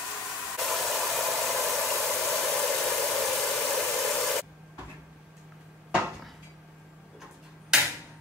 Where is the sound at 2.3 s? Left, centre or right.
Centre.